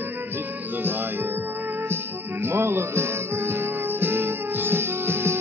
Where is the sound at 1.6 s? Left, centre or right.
Right.